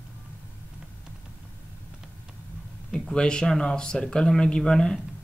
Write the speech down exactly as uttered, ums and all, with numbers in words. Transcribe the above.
Equation of circle हमें given है।